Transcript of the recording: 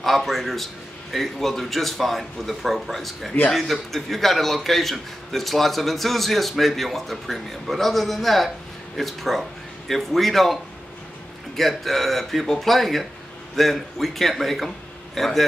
Operators will do just fine with the ProPrice game. Yes. If you got a location that's lots of enthusiasts, maybe you want the premium. But other than that, it's pro. If we don't get people playing it, then we can't make them. And